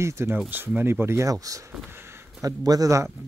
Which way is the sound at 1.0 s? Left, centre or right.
Right.